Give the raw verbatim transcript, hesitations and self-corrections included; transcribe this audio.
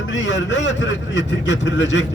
Emri yerine getirilecek.